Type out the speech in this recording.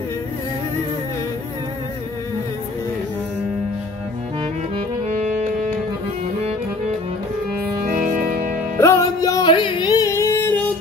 Ranjha Heer.